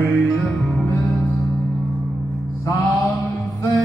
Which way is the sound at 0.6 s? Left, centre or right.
Centre.